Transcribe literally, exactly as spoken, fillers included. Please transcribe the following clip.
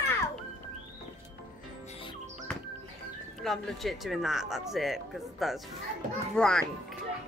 I'm legit doing that, that's it, because that's rank.